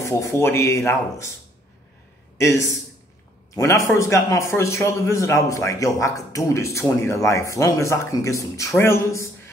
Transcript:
For 48 hours. Is when I first got my first trailer visit, I was like, yo, I could do this 20 to life. Long as I can get some trailers.